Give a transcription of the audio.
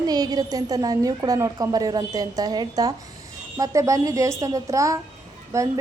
ಹೇಗಿರುತ್ತೆ ಅಂತ ನೀವು ಕೂಡ ನೋಡ್ಕೊಂಬರೀರಂತೆ ಅಂತ ಹೇಳ್ತಾ ಮತ್ತೆ ಬಂದ್ವಿ ದೇವಸ್ಥಾನದ ಹತ್ರ. ಬಂದ್ಬಿಟ್ಟು.